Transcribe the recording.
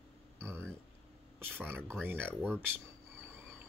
All right, let's find a green that works.